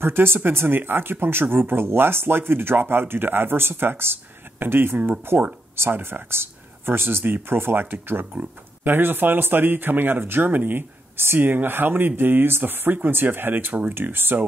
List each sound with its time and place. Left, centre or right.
0.0 s speech: right